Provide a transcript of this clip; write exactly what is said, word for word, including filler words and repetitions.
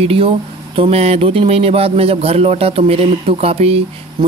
Video. तो मैं दो तीन महीने बाद मैं जब घर लौटा तो मेरे मिट्टू काफ़ी।